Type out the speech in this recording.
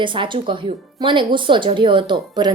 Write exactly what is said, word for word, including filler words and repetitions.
તે સાચું કહ્યું. મને ગુસ્સો ચઢ્યો હતો, પરંતુ.